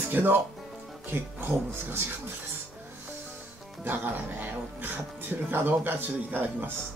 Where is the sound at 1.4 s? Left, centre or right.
Right.